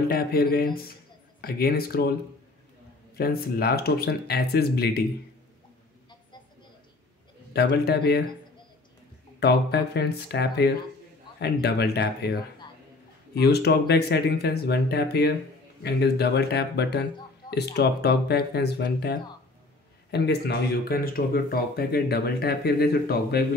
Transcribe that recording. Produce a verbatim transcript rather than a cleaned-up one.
Tap here guys, again scroll friends, last option accessibility, double tap here, TalkBack friends, tap here and double tap here. Use TalkBack setting friends, one tap here and guys double tap button, stop TalkBack friends, one tap. And guys now you can stop your TalkBack at double tap here guys, your TalkBack will